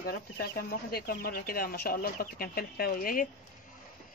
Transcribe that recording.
جربت فيها كام واحدة كام مرة كده، ما شاء الله البط كان فالح فيها ويايا.